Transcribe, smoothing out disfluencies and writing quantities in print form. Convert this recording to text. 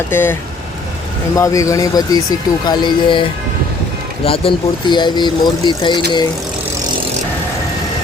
માટે એમાં બી ઘણી બધી સીટો ખાલી છે. રાધનપુરથી આવી, મોરબી થઈને.